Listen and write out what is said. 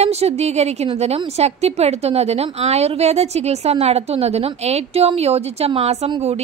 ശുദ്ധീകരിക്കുന്നതിനും ശക്തിപ്പെടുത്തുന്നതിനും ആയുർവേദ ചികിത്സ നടത്തുന്നതിനും ഏറ്റവും യോജിച്ച മാസം കൂടി.